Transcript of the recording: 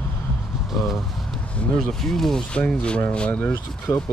And there's a few little stains around, like there's a couple.